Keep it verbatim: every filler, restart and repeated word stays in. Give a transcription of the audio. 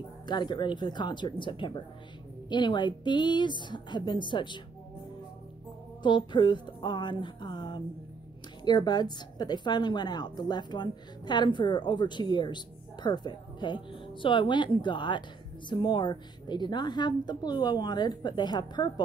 Got to get ready for the concert in September. Anyway, these have been such foolproof on um, earbuds, but they finally went out. The left one. Had them for over two years. Perfect. Okay. So I went and got some more. They did not have the blue I wanted, but they have purple.